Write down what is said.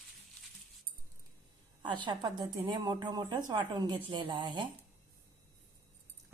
अशा पद्धतीने मोठं मोठंच वाटून घेतलेलं आहे.